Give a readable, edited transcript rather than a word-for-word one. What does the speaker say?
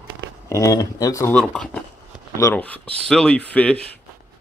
And it's a little silly fish.